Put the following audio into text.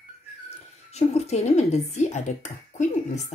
ሽንኩርቴንም እንደዚህ አደቀኩኝ።